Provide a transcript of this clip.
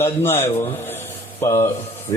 ના આવ્યો. પણ.